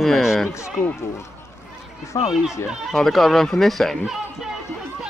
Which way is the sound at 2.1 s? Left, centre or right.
Left.